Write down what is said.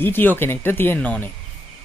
DTO කෙනෙක්ට තියෙන්න ඕනේ.